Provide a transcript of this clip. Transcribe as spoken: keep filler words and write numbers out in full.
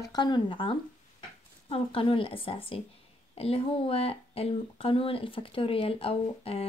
القانون العام أو القانون الأساسي اللي هو القانون ال factorial أو.